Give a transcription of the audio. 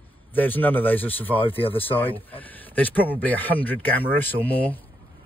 There's none of those have survived the other side. There's probably 100 Gammarus or more.